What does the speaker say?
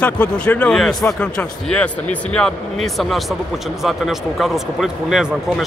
Tako doživljavam i svaka vam čast. Jeste, mislim, ja nisam naš sad upućen, znate, nešto u kadrovsku politiku, ne znam kome.